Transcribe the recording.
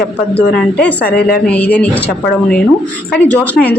చెప్పొద్దు అని అంటే సరేలే ఇదే నీకు చెప్పడం నేను. కానీ జ్యోత్స్న ఎందుకు